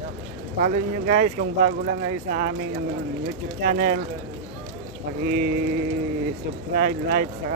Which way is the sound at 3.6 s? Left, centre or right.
Right.